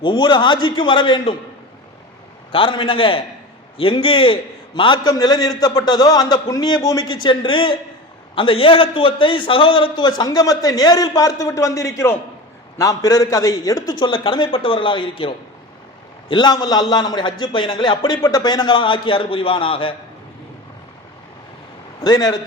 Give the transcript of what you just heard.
ஒவ்வொரு ஹாஜிக்கும் வர வேண்டும். காரணம் என்னங்க? எங்கு மார்க்கம் நிலைநிறுத்தப்பட்டதோ அந்த புண்ணிய பூமிக்கு சென்று அந்த ஏகத்துவத்தை, சகோதரத்துவ சங்கமத்தை நேரில் பார்த்துவிட்டு வந்திருக்கிறோம். நாம் பிறருக்கு அதை எடுத்துச் சொல்ல கடமைப்பட்டவர்களாக இருக்கிறோம். எல்லாம் வல்ல அல்லாஹ் நம்முடைய ஹஜ்ஜு பயணங்களை அப்படிப்பட்ட பயணங்களாக ஆக்கி அருள் புரிவானாக. அதே நேரத்தில்.